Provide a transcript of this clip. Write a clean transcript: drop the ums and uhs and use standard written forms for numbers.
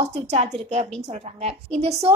Positive charge இருக்கு அப்படின்னு சொல்றாங்க. இந்த.